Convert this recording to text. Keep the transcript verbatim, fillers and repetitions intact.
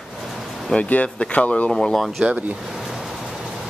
You know, give the color a little more longevity.